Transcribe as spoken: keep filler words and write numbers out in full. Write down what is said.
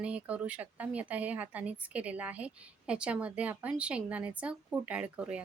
हे करू शकता. मी आता हे हातानेच केलेलं आहे. ह्याच्यामध्ये आपण शेंगदाण्याचं कूट ॲड करूया.